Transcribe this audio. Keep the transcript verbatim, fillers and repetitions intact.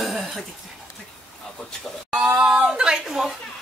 入ってきて。あ、こっちから。あーとか言っても。